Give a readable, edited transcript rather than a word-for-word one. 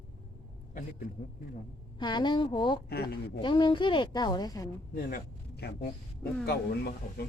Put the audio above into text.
อันนี้เป็นหกนี่เนาะ 516 516 จังหนึ่งคือเลขเก่าเลยค่ะนี่ เนี่ยนะ ครับ 6 6 9มันมาเอาตรง